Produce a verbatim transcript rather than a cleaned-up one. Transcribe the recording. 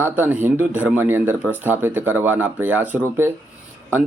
સનાતન હિન્દુ ધર્મની અંદર પ્રસ્થાપિત કરવાના પ્રયાસ રૂપે.